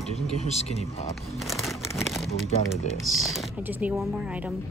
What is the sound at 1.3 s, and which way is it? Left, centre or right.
Speech, centre.